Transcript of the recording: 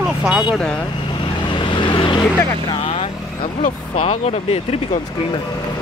அவ்வளோ ஃபாகோட கிட்ட கட்டுறா, அவ்வளோ ஃபாகோட அப்படியே திருப்பி காம் ஸ்க்ரீனை.